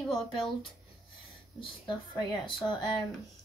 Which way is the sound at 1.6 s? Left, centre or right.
Left.